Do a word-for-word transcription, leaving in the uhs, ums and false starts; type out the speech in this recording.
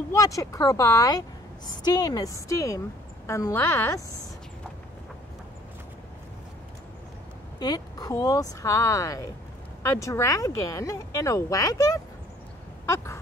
Watch it curl by. Steam is steam, unless it cools high. A dragon in a wagon? A